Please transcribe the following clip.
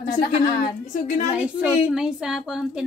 Isu ginamit mi. May sa kuan.